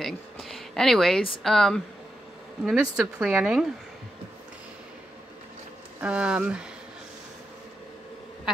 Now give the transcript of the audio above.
Anyways, in the midst of planning, I